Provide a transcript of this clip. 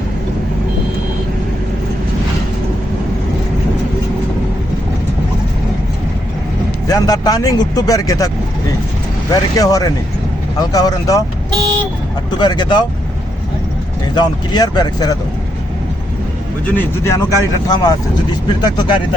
যেন্দা turning একটু ব্রেকে থাকবো, এই ব্রেকে হরেনি, হালকা হরেন দাও, একটু ব্রেকে দাও, এই যাও ক্লিয়ার, ব্রেক ছেড়ে দাও, বুঝলি? যদি এনো গাড়িটা থামা আছে, যদি স্পিড থাকতো গাড়ি।